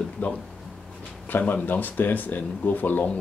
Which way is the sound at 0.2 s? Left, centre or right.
Left.